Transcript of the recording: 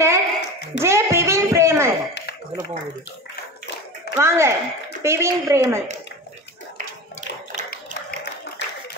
J பிவின் பிரேமல். வாங்க பிவின் பிரேமல்.